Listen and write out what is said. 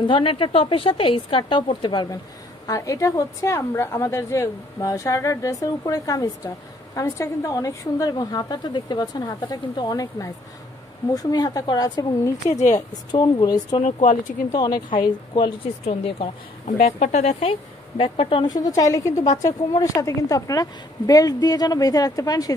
ধরেন একটা টপের সাথে এই স্কার্টটাও পরতে পারবেন। আর এটা হচ্ছে আমাদের যে সারারা ড্রেসের উপরে কামিজটা কিন্তু অনেক সুন্দর এবং হাতাটা দেখতে পাচ্ছেন, হাতাটা কিন্তু অনেক নাইস, মৌসুমি হাতা করা আছে এবং নিচে যে স্টোনগুলো, স্টোনের কোয়ালিটি কিন্তু অনেক high quality stone দিয়ে করা। আমি ব্যাকপার্টটা দেখাই, ব্যাকপার্টটা অনেক সুন্দর। চাইলে কিন্তু বাচ্চার কোমরের সাথে কিন্তু আপনারা বেল্ট দিয়ে যেন বেঁধে রাখতে পারেন।